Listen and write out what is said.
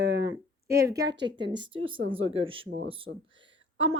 Eğer gerçekten istiyorsanız o görüşme olsun. Ama